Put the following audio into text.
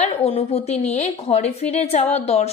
অনুভূতি নিয়ে ঘরে ফিরে যাওয়া।